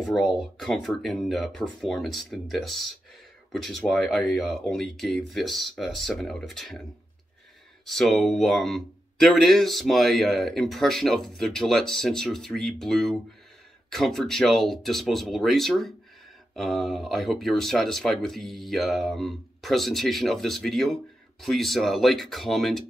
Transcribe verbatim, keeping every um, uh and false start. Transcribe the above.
Overall comfort and uh, performance than this, which is why I uh, only gave this uh, seven out of ten. So um, there it is, my uh, impression of the Gillette Sensor three Blue ComfortGEL Disposable Razor. Uh, I hope you're satisfied with the um, presentation of this video. Please uh, like, comment,